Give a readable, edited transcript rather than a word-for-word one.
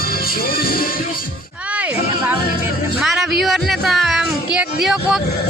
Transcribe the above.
હાય, મારા વ્યુઅરને તો આમ કેક દ્યો કોક.